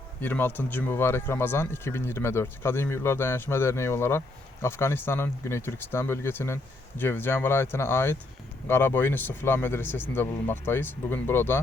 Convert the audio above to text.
26. Mübarek Ramazan 2024. Kadim Yurtlar Dayanışma Derneği olarak Afganistan'ın Güney Türkistan bölgesinin Cevizcan vilayetine ait Karaboyun Sufla Medresesi'nde bulunmaktayız. Bugün burada.